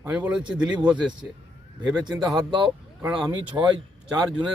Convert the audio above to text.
আমি বলেছি দিলীপ ঘোষ এসছে, ভেবে চিন্তে হাত দাও, কারণ আমি 6-4 জুনের।